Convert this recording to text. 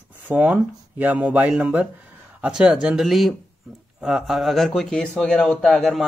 Phone या mobile number. अच्छा, generally अगर कोई केस वगैरह होता है, अगर मान